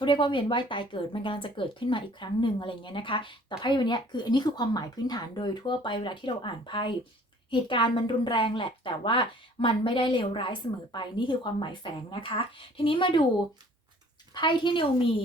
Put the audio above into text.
เรียกว่าเวียนว่ายตายเกิดมันกำลังจะเกิดขึ้นมาอีกครั้งหนึ่งอะไรเงี้ยนะคะ แต่ไพ่วันนี้คืออันนี้คือความหมายพื้นฐานโดยทั่วไปเวลาที่เราอ่านไพ่เหตุการณ์มันรุนแรงแหละ แต่ว่ามันไม่ได้เลวร้ายเสมอไปนี่คือความหมายแฝงนะคะ ทีนี้มาดู ไพ่ที่นิวมี